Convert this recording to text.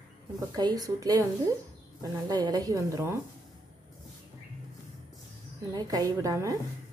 நம்ம கை சூட்லேயே வந்து இப்போ நல்லா இலகி வந்துடும். இந்த மாதிரி கை விடாமல்.